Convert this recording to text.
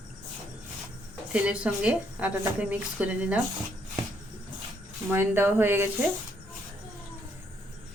তেলের সঙ্গে আটাটাকে মিক্স করে নিলাম। ময়ন দেওয়া হয়ে গেছে।